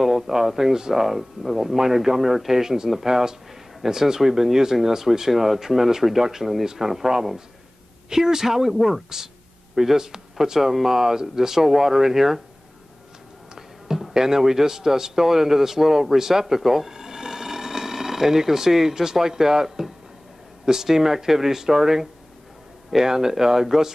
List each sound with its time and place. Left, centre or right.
0.0 s speech: centre
0.7 s speech: right
1.0 s speech: centre
8.7 s speech: centre
9.8 s speech: centre
13.6 s a sound: centre
14.1 s a man's voice: centre